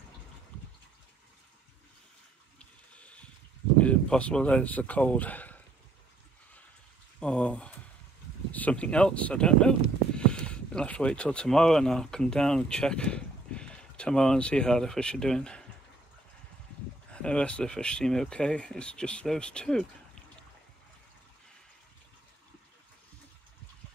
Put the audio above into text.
Is it possible that it's a cold or something else? I don't know. I'll have to wait till tomorrow and I'll come down and check tomorrow and see how the fish are doing. The rest of the fish seem okay, it's just those two.